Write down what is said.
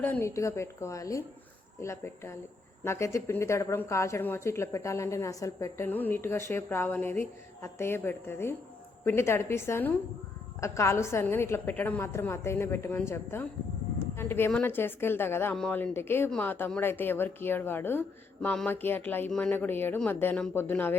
కూడా నీట్గా పెట్టుకోవాలి, ఇలా పెట్టాలి. నాకైతే పిండి తడపడం కాల్చడం వచ్చి ఇట్లా పెట్టాలంటే నేను అసలు పెట్టను. నీట్గా షేప్ రావనేది అత్తయ్యే పెడుతుంది. పిండి తడిపిస్తాను, కాలుస్తాను, కానీ ఇట్లా పెట్టడం మాత్రం అత్తయ్యనే పెట్టమని చెప్తా. ఇలాంటివి ఏమన్నా చేసుకెళ్తా కదా అమ్మ వాళ్ళ ఇంటికి. మా తమ్ముడు అయితే ఎవరికి ఇయ్యడు వాడు. మా అమ్మకి అట్లా ఇమ్మన్నా కూడా ఇయ్యడు. మధ్యాహ్నం పొద్దున అవే.